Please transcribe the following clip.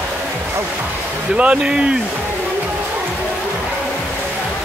Oh, Jelani!